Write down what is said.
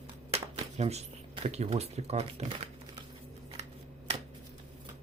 Прям ж такі гострі карти.